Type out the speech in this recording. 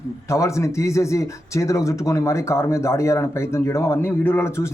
టవల్స్ని తీసేసి చేతిలోకి చుట్టుకొని మరీ కారు మీద దాడి చేయాలని ప్రయత్నం చేయడం, అవన్నీ వీడియోలలో చూసి.